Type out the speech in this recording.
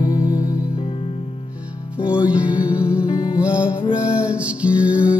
For you have rescued.